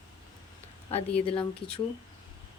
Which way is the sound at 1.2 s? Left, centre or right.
Centre.